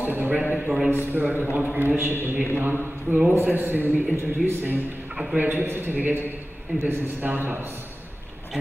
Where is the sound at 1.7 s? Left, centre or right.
Right.